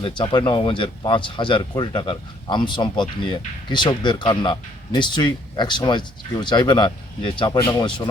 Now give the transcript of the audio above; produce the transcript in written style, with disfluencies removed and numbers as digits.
চাঁপাইনবাবগঞ্জের 5,000 কোটি টাকার আম সম্পদ নিয়ে কৃষকদের কান্না। নিশ্চয়ই এক সময় কেউ চাইবে না যে চাঁপাইনবাবগঞ্জ।